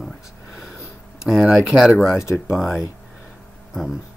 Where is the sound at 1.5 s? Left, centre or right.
Centre.